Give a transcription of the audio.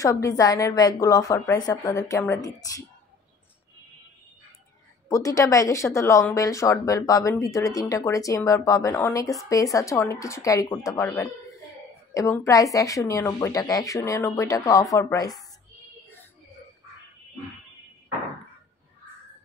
সব ডিজাইনের ব্যাগগুলো অফার প্রাইস আপনাদেরকে আমরা দিচ্ছি। প্রতিটা ব্যাগের সাথে long bell, short bell পাবেন, ভিতরে তিনটা করে চেম্বার পাবেন, অনেক স্পেস আছে, অনেক কিছু ক্যারি করতে পারবেন। এবং প্রাইস 199 টাকা, 199 টাকা অফার প্রাইস।